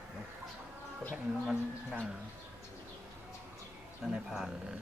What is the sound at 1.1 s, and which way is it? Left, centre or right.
Speech, centre.